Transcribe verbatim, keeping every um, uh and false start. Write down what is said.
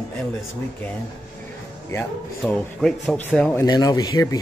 Endless Weekend. Yeah, so great soap sale. And then over here